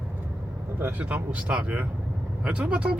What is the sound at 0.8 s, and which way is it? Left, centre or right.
Speech, right.